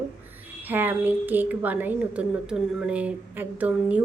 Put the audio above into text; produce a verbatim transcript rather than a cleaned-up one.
হ্যাঁ, আমি কেক বানাই নতুন নতুন, মানে একদম নিউ।